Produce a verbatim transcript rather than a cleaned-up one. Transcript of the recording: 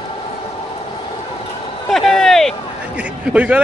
Hey! We got.